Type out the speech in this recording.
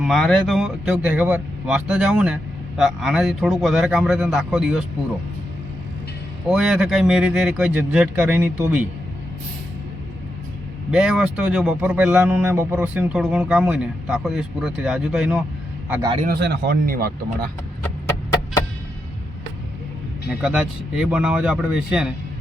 મારે તો કેવું થાય ખબર, વાંચતા જાઉં ને તો આનાથી થોડુંક વધારે કામ રહે તો આખો દિવસ પૂરો. ઓય તો કંઈ મેરી તેરી કંઈ ઝંઝટ કરે નહીં તો બી બે વસ્તુ જો બપોર પહેલાંનું ને બપોર પછીનું થોડું ઘણું કામ હોય ને તો આખો દિવસ પૂરો થઈ જાય. હજુ તો એનો આ ગાડીનો છે ને હોર્ન નહીં વાગતો મળા ને કદાચ એ બનાવવા જો આપણે બેસીએ ને.